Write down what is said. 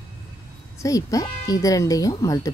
So இப்போ இது ரெண்டையும் மல்டிப்ளை.